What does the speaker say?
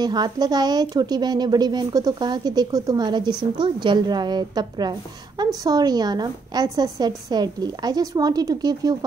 हाथ लगाया है छोटी बहन ने बड़ी बहन को, तो कहा कि देखो, तुम्हारा जिस्म तो जल रहा है, तप रहा है। I am sorry, Anna, Elsa said sadly. I just wanted to give you.